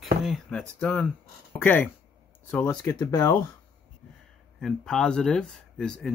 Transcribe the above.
Okay, that's done. Okay, so let's get the bell. And positive is in.